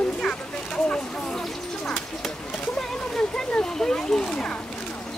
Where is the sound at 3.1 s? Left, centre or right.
Centre.